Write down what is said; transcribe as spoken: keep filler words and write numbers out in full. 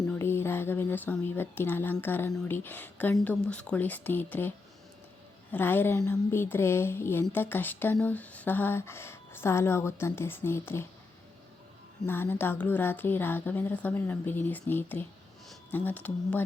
ನೋಡಿ ರಾಘವೇಂದ್ರ ಸ್ವಾಮಿ ಇವತ್ತಿನ ಅಲಂಕಾರ ನೋಡಿ ಕಣ್ತುಂಬಿಸ್ಕೊಳ್ಳಿ ಸ್ನೇಹಿತರೆ. ರಾಯರ ನಂಬಿದರೆ ಎಂಥ ಕಷ್ಟನೂ ಸಹ ಸಾಲ್ವ್ ಆಗುತ್ತಂತೆ ಸ್ನೇಹಿತರೆ. ನಾನಂತೂ ಹಗಲು ರಾತ್ರಿ ರಾಘವೇಂದ್ರ ಸ್ವಾಮಿ ನಂಬಿದ್ದೀನಿ ಸ್ನೇಹಿತರೆ. ನನಗಂತೂ ತುಂಬ.